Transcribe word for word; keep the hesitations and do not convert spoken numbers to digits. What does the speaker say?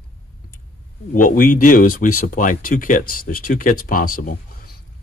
What we do is we supply two kits. There's two kits possible.